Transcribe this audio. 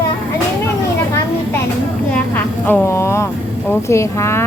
อันนี้ไม่มีนะคะ มีแต่น้ำเกลือค่ะ อ๋อ โอเคค่ะ